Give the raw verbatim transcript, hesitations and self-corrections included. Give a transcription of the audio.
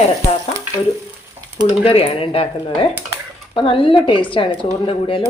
ഇറക്കാത്ത ഒരു പുളിങ്കറിയാണ് ഉണ്ടാക്കുന്നത്. അപ്പോൾ നല്ല ടേസ്റ്റാണ് ചോറിന്റെ കൂടെയെല്ലാം.